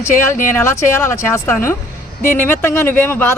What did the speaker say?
చేయాలి, నేను ఎలా చేయాలో అలా చేస్తాను. దీని నిమిత్తంగా నువ్వేమో బాధ.